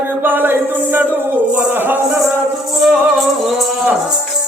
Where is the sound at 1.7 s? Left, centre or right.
Right.